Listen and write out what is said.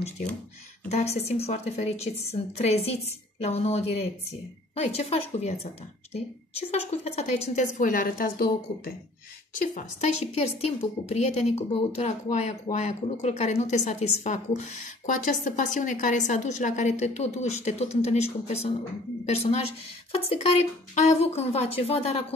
Știu, dar se simt foarte fericiți, sunt treziți la o nouă direcție. Măi, ce faci cu viața ta? Știi? Ce faci cu viața ta? Aici sunteți voi, le arătați două cupe. Ce faci? Stai și pierzi timpul cu prietenii, cu băutura, cu aia, cu aia, cu lucruri care nu te satisfac, cu această pasiune care s-a dus, la care te tot duci, te tot întâlnești cu un personaj față de care ai avut cândva ceva, dar acum